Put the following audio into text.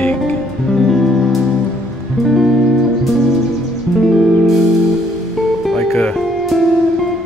Like a